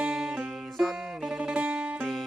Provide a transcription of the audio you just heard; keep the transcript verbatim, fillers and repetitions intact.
เรซอนมีเร